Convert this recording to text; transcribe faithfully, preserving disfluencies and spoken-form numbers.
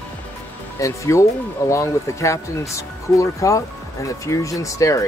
and fuel, along with the captain's cooler cup and the Fusion stereo.